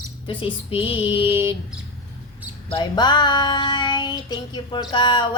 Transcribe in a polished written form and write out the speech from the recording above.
Ito si Speed. Bye-bye! Thank you for ka.